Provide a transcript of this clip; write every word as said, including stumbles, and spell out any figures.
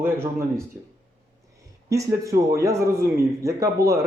Колег-журналістів. Після цього я зрозумів, яка була.